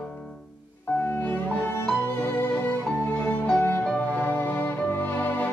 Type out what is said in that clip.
(no speech)